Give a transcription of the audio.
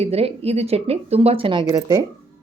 ಇದ್ದರೆ ಇದು ಚಟ್ನಿ ತುಂಬ ಚೆನ್ನಾಗಿರುತ್ತೆ.